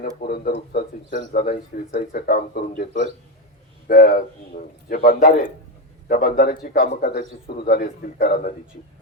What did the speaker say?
पुरंदर उपसा सिंचन, जनाई श्रीसाईचं काम करून देतोय. जे बंधारे आहेत, त्या बंधाऱ्याची कामं कदाचित सुरू झाली असतील करा नदीची.